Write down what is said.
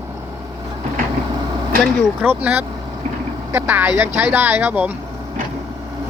ยังอยู่ครบนะครับ กระต่ายยังใช้ได้ครับผม